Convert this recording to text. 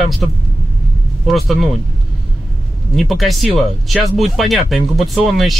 Чтобы просто, ну, не покосило. Сейчас будет понятно, инкубационные.